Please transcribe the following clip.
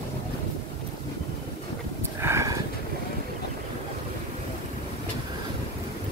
(no speech)